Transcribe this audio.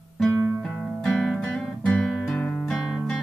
(no speech)